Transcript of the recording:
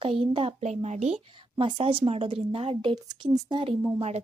ಕೈಯಿಂದ ಅಪ್ಲೈ ಮಾಡಿ ಮಸಾಜ್ ಮಾಡೋದ್ರಿಂದ ಡೆಡ್ ಸ್ಕಿನ್ಸ್ನ ರಿಮೂವ್ ಮಾಡುತ್ತೆ.